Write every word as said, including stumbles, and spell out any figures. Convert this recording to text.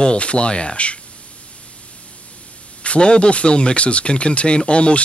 Coal fly ash. Flowable fill mixes can contain almost